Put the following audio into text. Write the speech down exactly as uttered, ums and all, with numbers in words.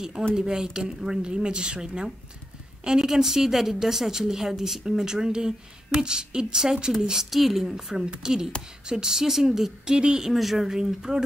The only way I can render images right now. And you can see that it does actually have this image rendering, which it's actually stealing from Kitty. So it's using the Kitty image rendering protocol.